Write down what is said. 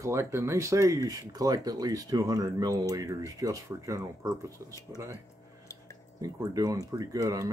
Collecting, they say you should collect at least 200 milliliters just for general purposes, but I think we're doing pretty good.